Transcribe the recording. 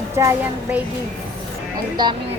Giant baby. Ang daming